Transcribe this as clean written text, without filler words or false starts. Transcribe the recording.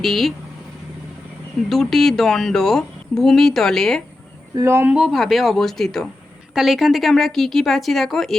দুটি দণ্ড ভূমিতলে লম্বভাবে অবস্থিত। তাহলে এখান থেকে আমরা কি কি পাচ্ছি দেখো।